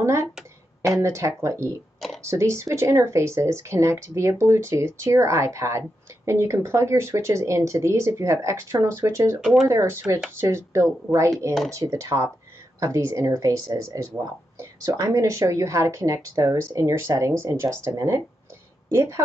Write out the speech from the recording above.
Net and the Tecla E. So these switch interfaces connect via Bluetooth to your iPad, and you can plug your switches into these if you have external switches, or there are switches built right into the top of these interfaces as well. So I'm going to show you how to connect those in your settings in just a minute. If,